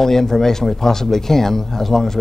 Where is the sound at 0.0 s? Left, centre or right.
Centre.